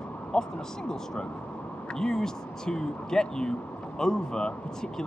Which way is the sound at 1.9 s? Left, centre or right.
Centre.